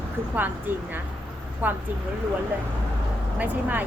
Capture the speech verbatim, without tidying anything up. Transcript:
คือความจริงนะ ความจริงล้วนๆเลย ไม่ใช่มา